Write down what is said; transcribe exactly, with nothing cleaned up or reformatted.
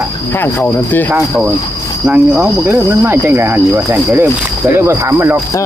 ข้างเขานั่นติ ข้างเขานั่งอยู่เอ้ามันก็เริ่มมันมาจังไรหันอยู่ว่าซั่นก็เลยก็เลยบ่ถามมันหรอก